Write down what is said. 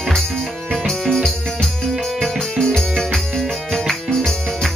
(no speech)